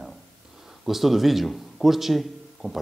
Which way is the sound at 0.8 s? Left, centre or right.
Centre.